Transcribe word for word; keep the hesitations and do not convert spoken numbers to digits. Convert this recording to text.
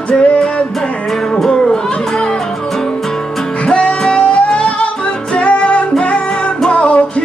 Dead man walking. I'm a dead man walking.